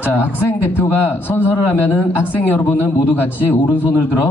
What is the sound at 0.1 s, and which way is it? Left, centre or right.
A man's voice, left.